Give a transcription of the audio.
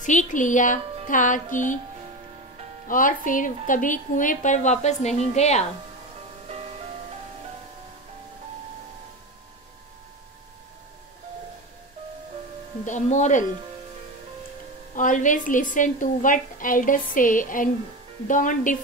सीख लिया था कि और फिर कभी कुएं पर वापस नहीं गया। The moral: always listen to what elders say and don't.